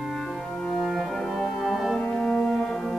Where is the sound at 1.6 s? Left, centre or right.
Centre.